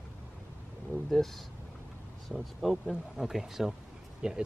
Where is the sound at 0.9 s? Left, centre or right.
Centre.